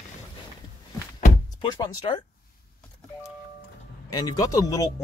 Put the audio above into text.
It's push button start. And you've got the little